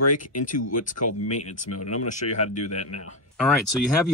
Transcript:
Brake into what's called maintenance mode, and I'm going to show you how to do that now. All right, so you have